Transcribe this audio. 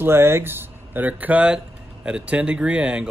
Legs that are cut at a 10-degree angle.